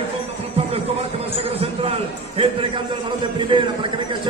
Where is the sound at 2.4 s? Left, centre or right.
Right.